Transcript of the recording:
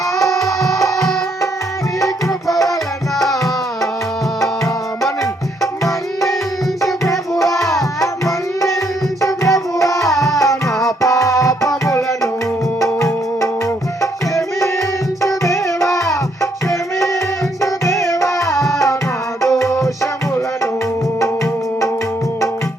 నీ కృప వలన. మన్నించు ప్రభువా, మన్నించు ప్రభువా నా పాపములను. క్షమించు దేవా, క్షమించు దేవా నా దోషములను.